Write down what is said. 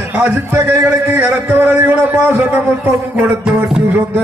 அசித்த கைகளுக்கு கரத்தவர் அதிகுணமா சொன்ன முப்பம் கொடுத்தவர்க்கு சொந்த.